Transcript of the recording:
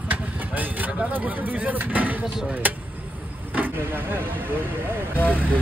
Sorry.